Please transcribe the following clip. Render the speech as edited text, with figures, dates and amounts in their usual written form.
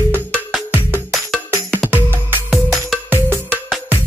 (no speech)